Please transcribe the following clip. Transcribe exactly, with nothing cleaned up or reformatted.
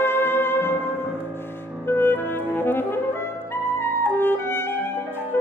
(no speech)